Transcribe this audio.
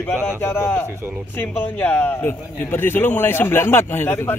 Gimana cara Persis Solo dulu. Simpelnya? Loh, di Persis Solo mulai 94, Mas. Dari